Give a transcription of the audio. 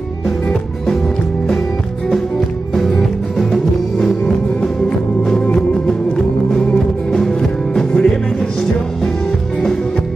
Время не ждет.